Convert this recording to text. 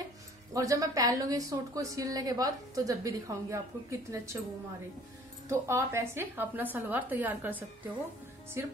और जब मैं पहन लूंगी इस सूट को सीलने के बाद तो जब भी दिखाऊंगी आपको कितने अच्छे घूम आ रहे। तो आप ऐसे अपना सलवार तैयार कर सकते हो सिर्फ।